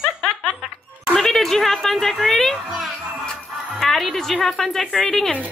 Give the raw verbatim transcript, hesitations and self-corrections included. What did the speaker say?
Livy, did you have fun decorating? Yeah. Addie, did you have fun decorating? And